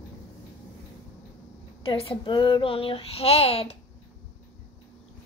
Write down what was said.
There's a bird on your head.